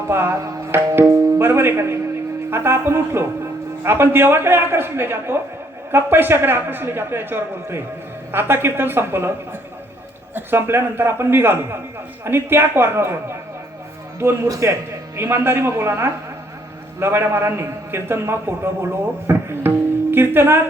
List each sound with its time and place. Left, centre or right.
0.1 s a man's voice: right